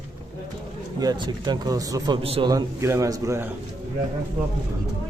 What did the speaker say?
Gerçekten klostrofobisi olan giremez buraya. Yerden su akıyor.